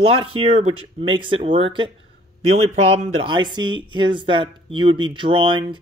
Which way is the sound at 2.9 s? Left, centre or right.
Right.